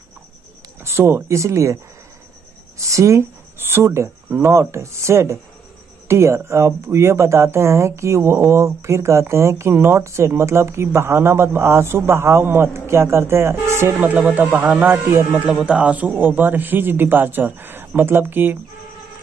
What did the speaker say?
सो इसलिए she should not shed tear। अब ये बताते हैं कि वो फिर कहते हैं कि not said मतलब कि बहाना मत, आंसू बहाव मत। क्या करते हैं, सेड मतलब होता है बहाना, टीयर मतलब होता है आंसू, over his departure मतलब कि।